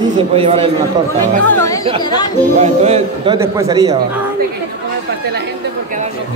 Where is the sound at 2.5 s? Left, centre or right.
Right.